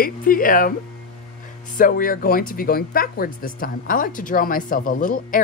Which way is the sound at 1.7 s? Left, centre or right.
Left.